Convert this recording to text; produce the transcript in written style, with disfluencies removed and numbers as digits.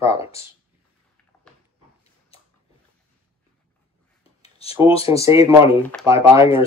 Products. Schools can save money by buying their